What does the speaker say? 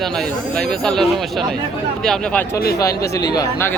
নাই, লাইভে চাললে সমস্যা নাই। যদি আপনি 45 ফাইন বেশি লিবা না।